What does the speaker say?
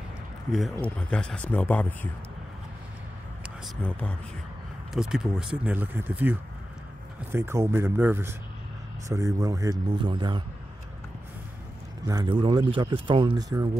Look at that. Oh my gosh, I smell barbecue. I smell barbecue. Those people were sitting there looking at the view. I think Cole made them nervous, so they went ahead and moved on down. Now, don't let me drop this phone in this darn water.